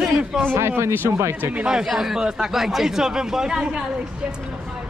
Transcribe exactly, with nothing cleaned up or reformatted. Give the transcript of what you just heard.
Hai, fă și un bike check. Hai, aici avem bike-ul.